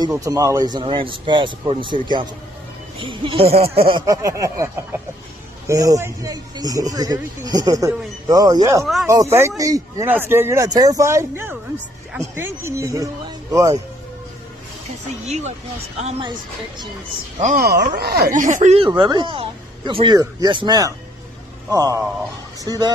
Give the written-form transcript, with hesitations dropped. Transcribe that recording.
Illegal tamales in Aransas Pass, according to City Council. You know what, Jay? Thank you for everything you've been doing. Oh, yeah. Oh, thank me? You're not scared? You're not terrified? No, I'm thanking you. You know why? Why? Because of you, I passed all my inspections. Oh, all right. Good for you, baby. Yeah. Good for you. Yes, ma'am. Oh, see that?